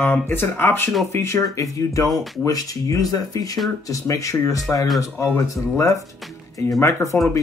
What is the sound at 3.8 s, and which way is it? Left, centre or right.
Speech, left.